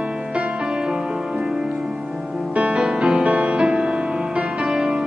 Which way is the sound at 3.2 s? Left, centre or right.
Centre.